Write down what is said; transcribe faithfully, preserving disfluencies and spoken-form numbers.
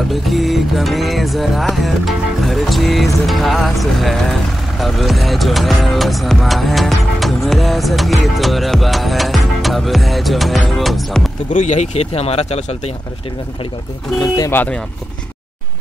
अब की कमी जरा है, हर चीज खास है, अब है जो है वो समा है, तुम रह सकी तो रबा है, अब है जो है वो समा। तो गुरु यही खेत है हमारा। चलो चलते हैं यहाँ पर स्टेपिंग मशीन खड़ी करते हैं, फिर मिलते हैं बाद में आपको।